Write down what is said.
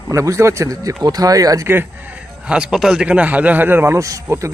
মানে বুঝতে পারছেন যে কোথায় আজকে হাসপাতাল, যেখানে হাজার হাজার মানুষ প্রতিদিন।